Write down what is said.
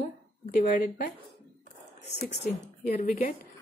Divided by 16. Here we get.